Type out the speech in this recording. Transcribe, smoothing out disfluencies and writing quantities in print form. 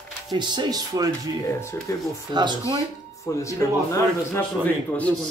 Tem 6 folhas de O senhor pegou folhas, rascunho folhas e uma folha carbonadas, né? Aproveitou a segunda.